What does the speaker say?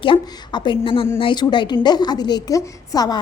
അപ്പോൾ എണ്ണ നന്നായി ചൂടായിട്ടുണ്ട്. അതിലേക്ക് സവാള.